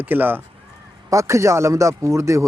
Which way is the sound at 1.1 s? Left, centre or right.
Right.